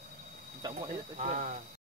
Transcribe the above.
Tak muat ni. Ha.